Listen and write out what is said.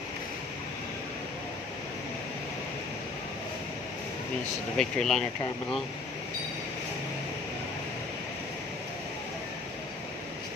This is the Victory Liner Terminal.